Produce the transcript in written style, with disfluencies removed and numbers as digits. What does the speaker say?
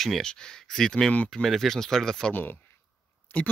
Chinês, que seria também uma primeira vez na história da Fórmula 1. E por